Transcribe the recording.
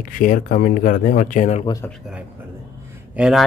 Share comment कर दें और चैनल को सब्सक्राइब कर दें।